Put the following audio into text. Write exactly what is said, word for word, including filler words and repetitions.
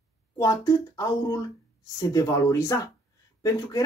cu atât aurul se devaloriza, pentru că era